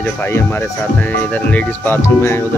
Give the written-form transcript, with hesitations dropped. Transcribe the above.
जो भाई हमारे साथ हैं, इधर लेडीज़ बाथरूम है, उधर।